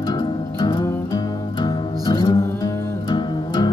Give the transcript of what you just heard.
(no speech)